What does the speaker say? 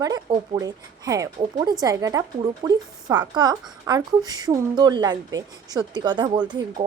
ওপরে, হ্যাঁ, ওপরের জায়গাটা পুরোপুরি ফাঁকা আর খুব সুন্দর লাগবে সত্যি কথা বলতে।